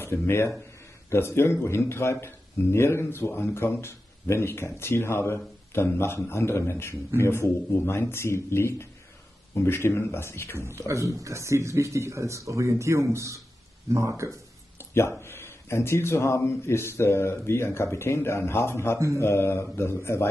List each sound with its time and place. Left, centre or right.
0.0 s speech: left
10.9 s speech: right
14.8 s speech: left